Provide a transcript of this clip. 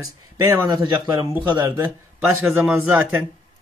Benim anlatacaklarım bu kadardı. Başka zaman zaten.